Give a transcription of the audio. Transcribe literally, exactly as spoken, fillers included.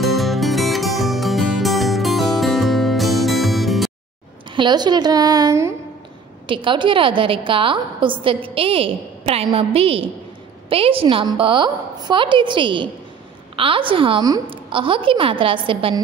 Hello children, take out your Adharika, Pustak A, Primer B, page number forty three. आज हम अह की मात्रा से बनने।